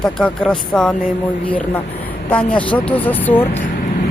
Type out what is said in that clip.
Така краса неймовірна. Таня, що то за сорт?